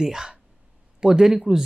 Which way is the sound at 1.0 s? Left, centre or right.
Centre.